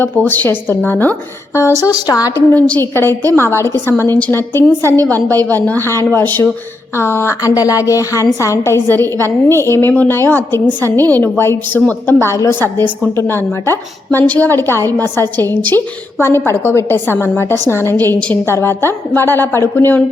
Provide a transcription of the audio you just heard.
Post చేస్తున్నాను. So starting నుంచి ఇక్కడైతే మా వాడికి సంబంధించిన థింగ్స్ అన్నీ one by one, hand wash and అలాగే హ్యాండ్ శానిటైజర్, ఇవన్నీ ఏమేమి ఉన్నాయో ఆ థింగ్స్ అన్నీ నేను వైప్స్ మొత్తం బ్యాగ్లో సర్దేసుకుంటున్నాను అనమాట. మంచిగా వాడికి ఆయిల్ మసాజ్ చేయించి వాడిని పడుకోబెట్టేసామన్నమాట. స్నానం చేయించిన తర్వాత వాడు అలా పడుకుని ఉంటే.